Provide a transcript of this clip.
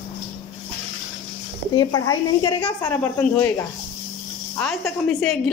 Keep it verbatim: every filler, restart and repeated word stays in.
तो ये पढ़ाई नहीं करेगा, सारा बर्तन धोएगा। आज तक हम इसे।